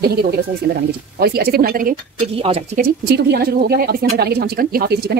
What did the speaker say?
दही के 2 टेबलस्पून इसके अंदर डालेंगे जी और इसकी अच्छे से भुनाई करेंगे कि घी आ जाए, ठीक है जी। जी तो घी आना शुरू हो गया है। अब इसके अंदर डालेंगे जी हम चिकन। ये half KG chicken है।